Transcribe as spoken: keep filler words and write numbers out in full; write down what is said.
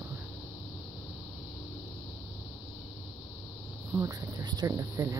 Looks like they're starting to thin out.